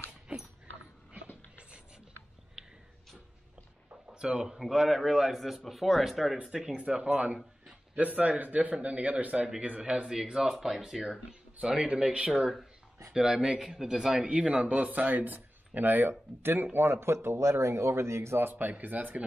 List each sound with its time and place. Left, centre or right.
0.3 s dog: right
3.9 s a sound: right
4.6 s speech: centre
5.4 s speech: centre
6.4 s speech: centre
6.8 s a man's voice: right
10.3 s speech: centre
11.6 s speech: right
12.3 s speech: centre
14.3 s speech: right
14.8 s speech: right
16.7 s speech: right
18.5 s speech: right